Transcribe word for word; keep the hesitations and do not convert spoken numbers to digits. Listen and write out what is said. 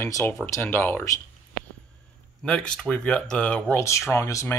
Sold for ten dollars. Next, we've got the World's Strongest Man.